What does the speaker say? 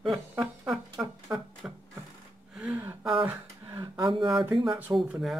And I think that's all for now.